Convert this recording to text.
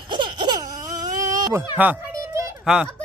हाँ हाँ।